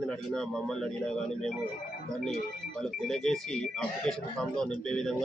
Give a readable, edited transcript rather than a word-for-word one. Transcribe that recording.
అడిగినా, మమ్మల్ని అడిగినా కానీ మేము దాన్ని వాళ్ళకి తెలియజేసి అప్లికేషన్ ఫామ్లో నింపే విధంగా.